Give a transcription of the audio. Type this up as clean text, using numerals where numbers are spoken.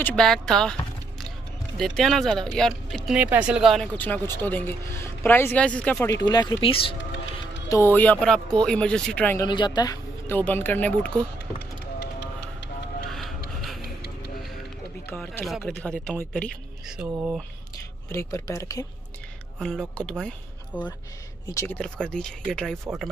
कुछ बैग था, देते हैं ना ज़्यादा यार, इतने पैसे लगा रहे हैं कुछ ना कुछ तो देंगे। प्राइस गाइस इसका 42 लाख रुपीस। तो यहाँ पर आपको इमरजेंसी ट्रायंगल मिल जाता है, तो बंद करने बूट को। अभी कार चला कर दिखा देता हूँ एक बारी। सो ब्रेक पर पैर रखें, अनलॉक को दबाएं और नीचे की तरफ कर दीजिए, ये ड्राइव ऑटोमेटिक।